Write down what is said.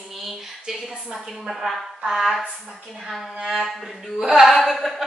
Jadi kita semakin merapat, semakin hangat berdua.